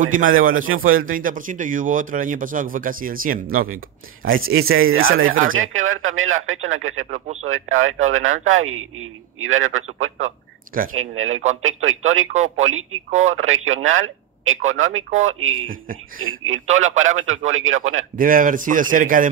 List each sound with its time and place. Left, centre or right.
0.0 s speech: right
4.6 s a man's voice: right
7.1 s speech: right
7.4 s a man's voice: right
10.9 s a man's voice: right
18.1 s speech: right